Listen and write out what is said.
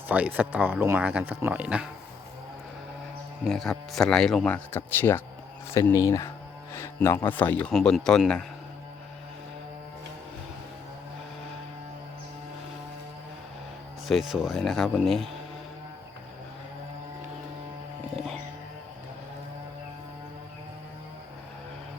สอยสตอลงมากันสักหน่อยนะ เนี่ยครับสไลด์ลงมากับเชือกเส้นนี้นะ น้องก็สอยอยู่ข้างบนต้นนะ สวยๆนะครับวันนี้